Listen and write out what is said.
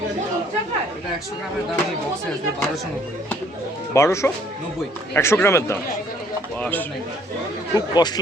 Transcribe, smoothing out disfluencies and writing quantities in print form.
এটা 100 গ্রামের দাম এই বক্সে আসবে 1290। 1200 90। 100 গ্রামের দাম। বাস, খুব কস্টলি।